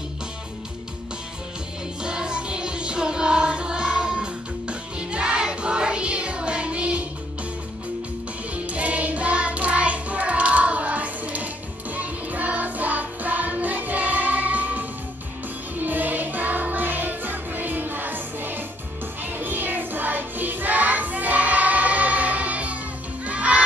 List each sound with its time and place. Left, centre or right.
2.0 s music: centre
8.6 s music: right